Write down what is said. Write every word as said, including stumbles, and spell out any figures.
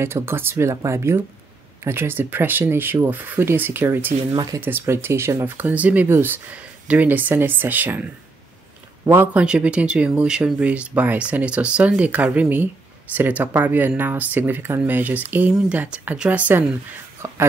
Senator Godswill Akpabio addressed the pressing issue of food insecurity and market exploitation of consumables during the Senate session. While contributing to a motion raised by Senator Sunday Karimi, Senator Akpabio announced significant measures aimed at addressing.